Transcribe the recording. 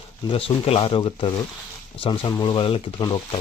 ಅಂದರೆ ಸುಂಕೆಲ್ಲ ಆರಿ ಹೋಗುತ್ತೆ ಅದು, ಸಣ್ಣ ಸಣ್ಣ ಮುಳ್ಳುಗಳೆಲ್ಲ ಕಿತ್ಕೊಂಡು ಹೋಗ್ತವೆ.